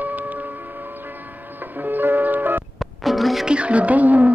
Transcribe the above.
І близьких людей йому.